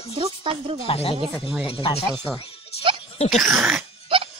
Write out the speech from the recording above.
Друг спас друга. Друзья детства понимали друг друга с полуслова.